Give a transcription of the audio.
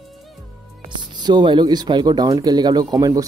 सो भाई लोग इस फाइल को डाउनलोड करने के आप लोग कमेंट बॉक्स।